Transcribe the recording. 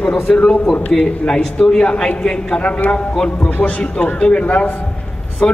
Conocerlo porque la historia hay que encararla con propósito de verdad.